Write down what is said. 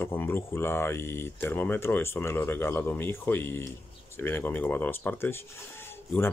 Con brújula y termómetro, esto me lo ha regalado mi hijo y se viene conmigo para todas partes. Y una